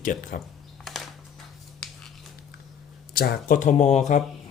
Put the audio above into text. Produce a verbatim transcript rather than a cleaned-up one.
เจ็ด ครับ จากกทมครับ